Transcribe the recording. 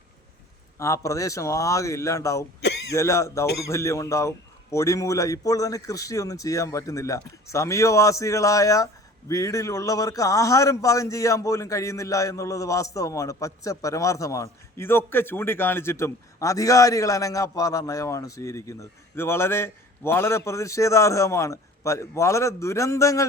ആ പ്രദേശമാകെ ഇല്ലാണ്ടാവും. ജല ദൗർബല്യമുണ്ടാവും, പൊടിമൂല. ഇപ്പോൾ തന്നെ കൃഷിയൊന്നും ചെയ്യാൻ പറ്റുന്നില്ല. സമീപവാസികളായ വീടിലുള്ളവർക്ക് ആഹാരം പാകം ചെയ്യാൻ പോലും കഴിയുന്നില്ല എന്നുള്ളത് വാസ്തവമാണ്, പച്ച പരമാർത്ഥമാണ്. ഇതൊക്കെ ചൂണ്ടിക്കാണിച്ചിട്ടും അധികാരികൾ അനങ്ങാപ്പാറ നയമാണ് സ്വീകരിക്കുന്നത്. ഇത് വളരെ വളരെ പ്രതിഷേധാർഹമാണ്. വളരെ ദുരന്തങ്ങൾ.